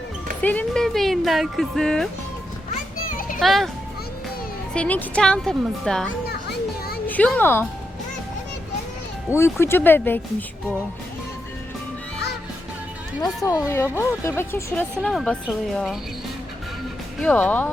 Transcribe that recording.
Senin bebeğinden kızım. Anne. Heh. Seninki çantamızda. Anne, anne, anne. Şu mu? Evet. Uykucu bebekmiş bu. Nasıl oluyor bu? Dur bakayım, şurasına mı basılıyor? Yo.